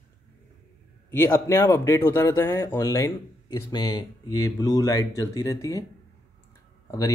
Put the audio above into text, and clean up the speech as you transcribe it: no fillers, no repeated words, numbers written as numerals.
ये अपने आप अपडेट होता रहता है ऑनलाइन। इसमें ये ब्लू लाइट जलती रहती है। अगर।